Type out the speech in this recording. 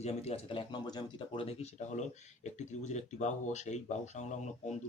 জ্যামিতি আছে। তাহলে 1 নম্বর জ্যামিতিটা পড়ে দেখি, সেটা হলো একটি ত্রিভুজের একটি বাহু ও সেই বাহু সংলগ্ন কোণ।